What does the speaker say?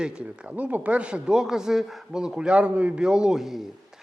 Декілька. Ну, по-перше, докази молекулярної біології.